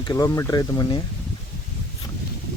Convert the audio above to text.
Kilometre ಐತೆ ಮನೆ.